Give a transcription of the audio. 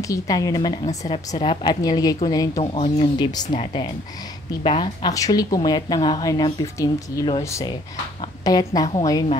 Kita nyo naman ang sarap-sarap at nilagay ko na rin tong onion ribs natin. Diba? Actually, pumayat na nga ako ng 15 kilos eh. Payat na ako ngayon, mga.